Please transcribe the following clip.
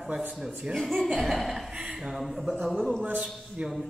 Complex notes, yeah. But a little less, you know,